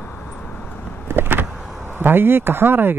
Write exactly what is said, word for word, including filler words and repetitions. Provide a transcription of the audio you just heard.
भाई ये कहाँ रह गए?